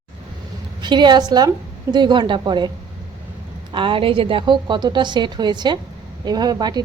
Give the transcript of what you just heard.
ফিরে আসলাম 2 ঘন্টা পরে। আর এই যে দেখো কতটা সেট হয়েছে। এভাবে বাটি।